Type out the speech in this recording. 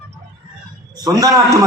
சொந்த நாட்டு.